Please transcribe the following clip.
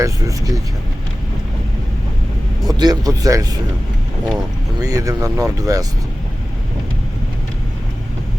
Цельсію скільки? 1 по Цельсію. О, ми їдемо на Нордвест.